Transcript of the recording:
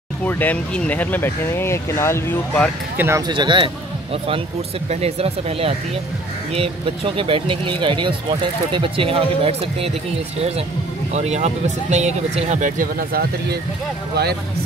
Khanpur dam की नहर में बैठे हुए हैं। ये canal view park के नाम से जगह है और खानपुर से पहले ज़रा से पहले आती है। ये बच्चों के बैठने के लिए एक आइडियल स्पॉट है, छोटे बच्चे यहाँ आके बैठ सकते हैं। देखिए ये स्टेयर्स हैं और यहाँ पे बस इतना ही है कि बच्चे यहाँ बैठ जाए, वरना ज़्यादातर ये वायर।